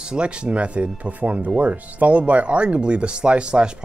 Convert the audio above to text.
Selection method performed the worst, followed by arguably the slice slash